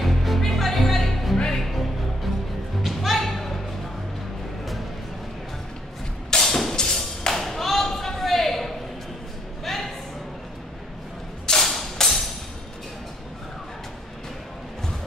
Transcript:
Green fighter, you ready? Ready. Fight! Halt, separate. Fence.